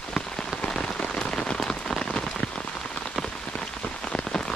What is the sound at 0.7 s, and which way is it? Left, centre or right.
Rain on surface, centre.